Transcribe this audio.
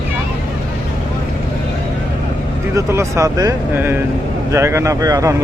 তৃতীয়তলা ছাদে জায়গা না পেয়ে আরোহণ।